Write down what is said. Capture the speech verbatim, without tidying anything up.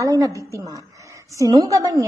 Na biktima. Sinunggaban niya.